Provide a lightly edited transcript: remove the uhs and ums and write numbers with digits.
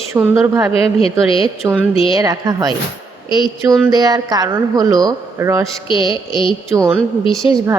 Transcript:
সুন্দরভাবে ভেতরে চুন দিয়ে রাখা হয়। এই চুন দেওয়ার কারণ হলো রসকে এই চুন বিশেষভাবে।